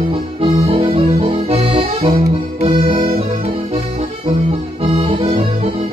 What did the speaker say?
(no speech)